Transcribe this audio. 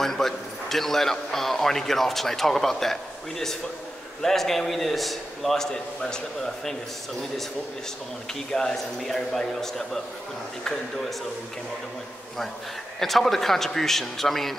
But didn't let Arnie get off tonight. Talk about that. We just last game we just lost it by the slip of our fingers. So we just focused on the key guys and made everybody else step up. They couldn't do it, so we came up to win. Right. And talk about the contributions. I mean,